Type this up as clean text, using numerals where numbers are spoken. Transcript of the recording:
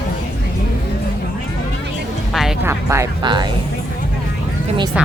ไปค่ะไปไป จะมี